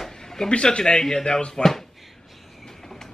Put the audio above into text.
Don't be such an egghead. That was funny.